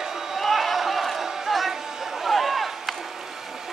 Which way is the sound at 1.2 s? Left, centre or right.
Centre.